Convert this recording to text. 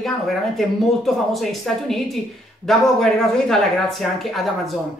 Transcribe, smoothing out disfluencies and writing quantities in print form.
Veramente molto famoso negli Stati Uniti, da poco è arrivato in Italia grazie anche ad Amazon.